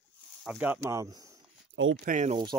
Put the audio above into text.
I've got my old panels.